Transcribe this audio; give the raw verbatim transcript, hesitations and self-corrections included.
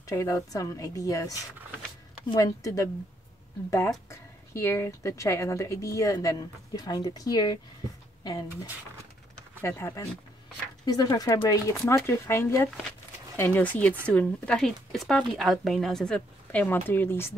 Tried out some ideas. Went to the back here to try another idea, and then refined it here, and that happened. This is for February. It's not refined yet, and you'll see it soon. It actually, it's probably out by now since I, I want to release